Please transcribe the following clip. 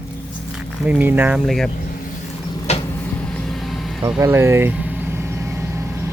ไม่มีน้ำเลยครับ เขาก็เลย